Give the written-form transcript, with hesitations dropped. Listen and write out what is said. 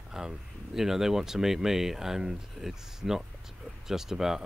You know, they want to meet me, and it's not just about